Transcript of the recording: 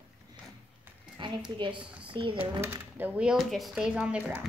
And if you just see the wheel just stays on the ground.